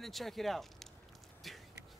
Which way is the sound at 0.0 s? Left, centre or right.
Centre.